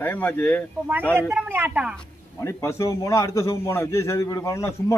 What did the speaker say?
Time ஆச்சு. இப்போ மணி எத்தனை மணி ஆட்டம்? மணி பசுவும் போனா அடுத்த சுகம் போனா விஜய் சேதுபதி போனா சும்மா.